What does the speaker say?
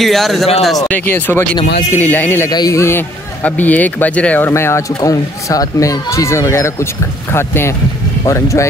यार ज़बरदस्त। देखिए सुबह की नमाज के लिए लाइनें लगाई हुई हैं, अभी 1 बज रहा है और मैं आ चुका हूँ, साथ में चीज़ें वगैरह कुछ खाते हैं और एंजॉय।